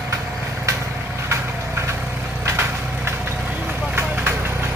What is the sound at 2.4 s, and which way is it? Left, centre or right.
Vehicle, right.